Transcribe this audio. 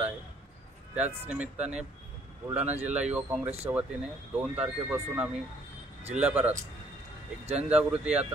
आहे. त्याच निमित्ताने बुलढाणा जिल्हा युवक काँग्रेसच्या वतीने 2 तारखेपासून आम्ही जिल्हाभरात एक जनजागृती यात्रा.